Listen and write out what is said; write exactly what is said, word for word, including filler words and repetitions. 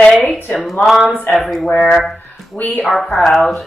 To moms everywhere, we are proud.